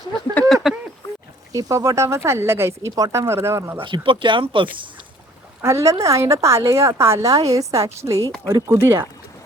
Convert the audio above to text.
Hippopotamus അല്ല guys, ഈ പൊട്ടൻ വെറുതെ പറഞ്ഞതാ. Hippo campus. അല്ലെന്ന്, അതിന്റെ തല is actually ഒരു കുതിര.